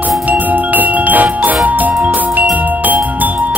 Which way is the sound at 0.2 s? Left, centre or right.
Right.